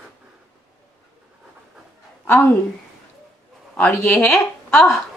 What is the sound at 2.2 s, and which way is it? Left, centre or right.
Speech, left.